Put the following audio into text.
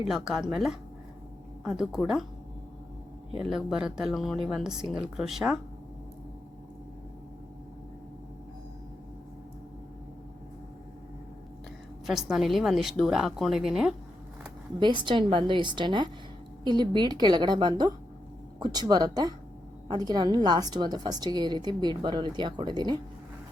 Lock ಆದಮೇಲೆ ಅದು ಕೂಡ ಎಲ್ಲಿಗೆ ಬರುತ್ತಲ್ಲ ನೋಡಿ, ಒಂದು single crochet. Friends, ನಾನಿಲ್ಲಿ ಒಂದಿಷ್ಟು ದೂರ ಹಾಕ್ಕೊಂಡಿದ್ದೀನಿ. ಬೇಸ್ ಚೈನ್ ಬಂದು ಇಷ್ಟೇ. ಇಲ್ಲಿ ಬೀಡ್ ಕೆಳಗಡೆ ಬಂದು ಕುಚ್ಚು ಬರುತ್ತೆ. ಅದಕ್ಕೆ ನಾನು ಲಾಸ್ಟ್ ಬಂದು ಫಸ್ಟಿಗೆ ಈ ರೀತಿ ಬೀಡ್ ಬರೋ ರೀತಿ ಹಾಕ್ಕೊಂಡಿದ್ದೀನಿ.